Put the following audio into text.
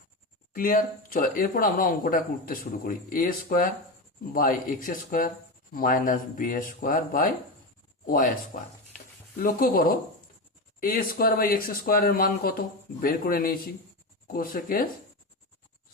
Clear? চলো, এরপর আমরা অঙ্কটা করতে শুরু করি। A square by x square minus b square by y square। লক্ষ্য করো, এ square by x স্কোয়ারের মান কত বের করে নিয়েছি, কোসেক।